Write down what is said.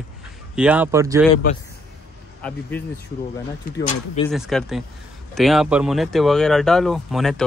यहाँ पर जो है बस अभी बिज़नेस शुरू होगा ना, छुट्टियों में तो बिज़नेस करते हैं। तो यहाँ पर मुनत्ते वगैरह डालो, मुनत्ते।